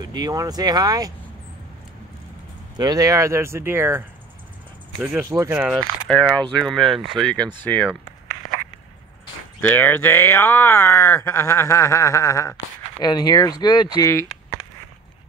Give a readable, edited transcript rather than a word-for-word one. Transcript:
Do you want to say hi? There they are. There's the deer. They're just looking at us. Here, I'll zoom in so you can see them. There they are. And here's Gucci.